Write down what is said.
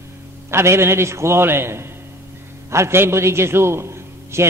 Avevano le scuole. Al tempo di Gesù c'era.